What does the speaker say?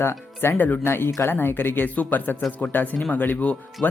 ಸ್ಯಾಂಡಲ್ವುಡ್ನ ಈ ಖಳನಾಯಕರಿಗೆ super success ಕೊಟ್ಟ ಸಿನಿಮಾಗಳಿವು.